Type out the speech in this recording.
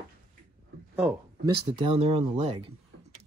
Oh, missed it down there on the leg.